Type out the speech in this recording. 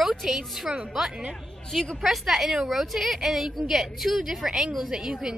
Rotates from a button, so you can press that and it'll rotate it, and then you can get two different angles that you can